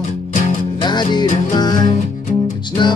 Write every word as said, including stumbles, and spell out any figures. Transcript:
And I didn't mind. It's not.